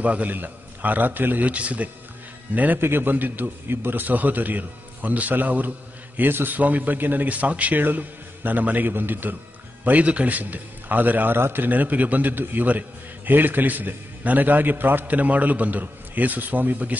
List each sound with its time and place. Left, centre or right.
0.0 s a man's voice: right
2.8 s a man's voice: right
9.8 s a man's voice: right